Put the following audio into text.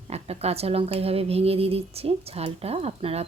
একটা কাঁচা লঙ্কা এভাবে ভেঙে দিয়ে দিচ্ছি। ঝালটা আপনারা